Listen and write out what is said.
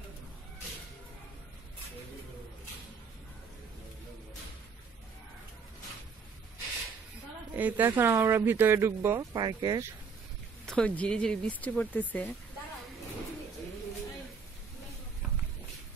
এই তো এখন আমরা ভিতরে ঢুকবো পার্কের। তো ঝিরি ঝিরি বৃষ্টি পড়তেছে।